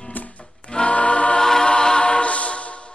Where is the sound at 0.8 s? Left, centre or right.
Left.